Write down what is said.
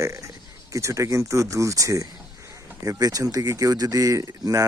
কিছুটা কিন্তু দুলছে। এর পেছন থেকে কেউ যদি না।